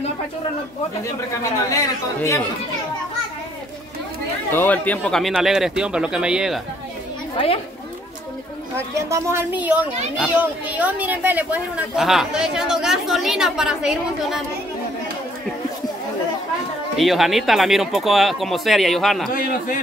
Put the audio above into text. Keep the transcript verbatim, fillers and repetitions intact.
No, pachurra, no. Yo siempre camino alegre todo el tiempo. Todo el tiempo camina alegre este hombre, lo que me llega. Vaya. Aquí andamos al millón, al millón. Y yo, miren, ve, le puedo decir una cosa. Ajá. Estoy echando gasolina para seguir funcionando. Y Johanita la miro un poco como seria, Johanna. No, yo no sé.